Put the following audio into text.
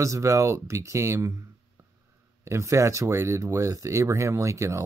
Roosevelt became infatuated with Abraham Lincoln a